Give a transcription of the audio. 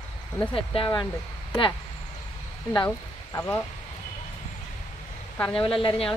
ഒന്ന് സെറ്റാവാണ്ട് അല്ലേ ഉണ്ടാവും. അപ്പോൾ പറഞ്ഞ പോലെ എല്ലാവരും ഞങ്ങളെ.